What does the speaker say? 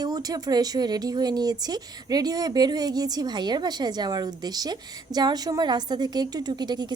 উঠে ফ্রেশ হয়ে রেডি হয়ে নিয়েছি। রেডি হয়ে বের হয়ে গিয়েছি ভাইয়ার বাসায় যাওয়ার উদ্দেশ্যে। যাওয়ার সময় রাস্তা থেকে একটু টুকিটাকি।